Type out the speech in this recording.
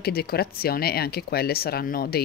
Che decorazione, e anche quelle saranno dei